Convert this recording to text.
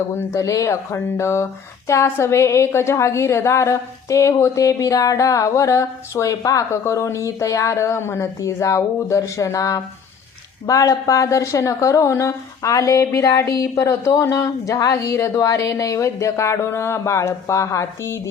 गुंतले अखंड. त्यासवे एक जहागीरदार, ते होते बिराडावर, स्वयंपाक करोनी तयार, म्हणती जाऊ दर्शना. बाळप्पा दर्शन करोन आले बिराडी परतोन, जहागीरद्वारे नैवेद्य काढून बाळप्पा हाती.